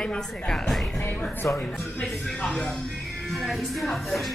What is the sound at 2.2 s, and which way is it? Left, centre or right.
A woman's voice, centre.